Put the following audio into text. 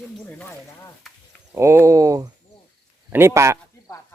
โอ้ อันนี้ปลา